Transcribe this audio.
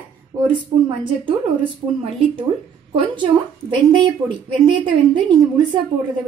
ஒரு ஸ்பூன் மஞ்சத்தூள், ஒரு ஸ்பூன் மல்லித்தூள், கொஞ்சம் வெந்தய பொடி. வெந்தயத்தை வந்து நீங்கள் முழுசாக போடுறதை